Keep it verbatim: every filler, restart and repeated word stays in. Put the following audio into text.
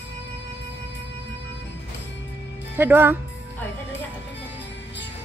Thế đó.